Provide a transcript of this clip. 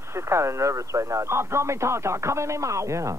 She's kind of nervous right now. Oh, let me talk to her. Come in me mouth. Yeah.